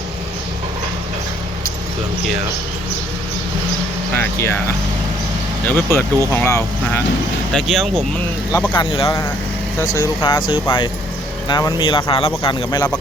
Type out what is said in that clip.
เครื่องเกียร์ครับ หน้าเกียร์อ่ะ เดี๋ยวไปเปิดดูของเรานะฮะแต่เกียร์ของผมมันรับประกันอยู่แล้วนะฮะถ้าซื้อลูกค้าซื้อไป นะมันมีราคารับประกันกับไม่รับประ